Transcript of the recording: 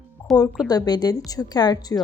Korku da bedeni çökertiyor.